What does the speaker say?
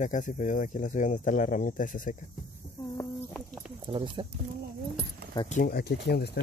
Casi, pero yo de aquí la subí donde está la ramita esa seca. Ah, sí. ¿Ya la viste? No la veo. Aquí donde está.